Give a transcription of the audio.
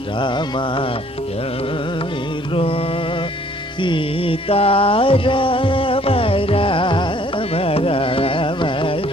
Rama ಎನ್ನಿರೋ Sita Rama Rama Rama.